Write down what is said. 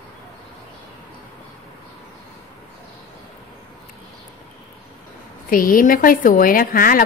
สีไม่ค่อยสวยนะคะเรา